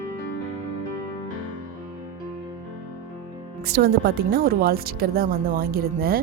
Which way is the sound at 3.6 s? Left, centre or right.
Right.